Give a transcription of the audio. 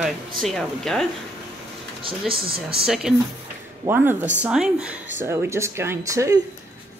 See how we go. So this is our second one of the same. So we're just going to